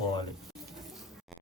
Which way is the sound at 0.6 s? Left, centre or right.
Centre.